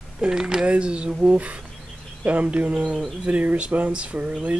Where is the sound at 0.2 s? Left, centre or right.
Centre.